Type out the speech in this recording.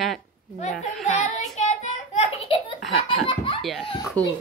Cat in the Hat. Yeah, cool.